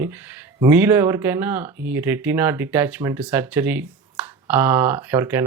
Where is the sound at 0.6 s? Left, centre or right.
Centre.